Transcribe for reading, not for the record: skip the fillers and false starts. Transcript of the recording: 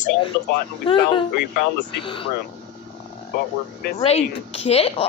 Found the button. We found the secret room, but we're missing. Rape kit?